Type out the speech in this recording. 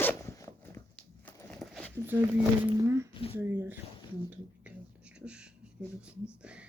Güzel bir yerime güzel bir yer yapacağım tabii ki arkadaşlar. Görüyorsunuz.